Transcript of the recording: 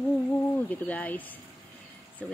Gitu guys. So.